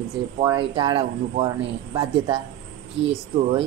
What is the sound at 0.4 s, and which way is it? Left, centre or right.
Speech, centre.